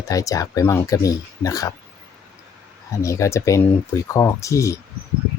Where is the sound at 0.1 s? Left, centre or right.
Centre.